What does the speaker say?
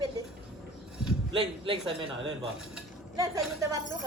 เป็นดิ เร่งเร่งใส่แม่หน่อยเล่นบ่ แรกใส่อยู่แต่วันนุก